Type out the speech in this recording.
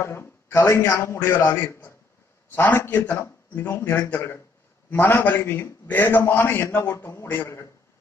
கலைஞானம் உடையவராக இருப்பார். சாணக்கியத்தனம் மிகவும் நிறைந்தவர்கள். மன வலிமையும் வேகமான எண்ண ஓட்டமும் உடையவர்கள்.